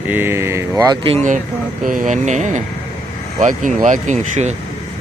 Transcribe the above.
ఈ walking track ఇవన్నీ walking shoe.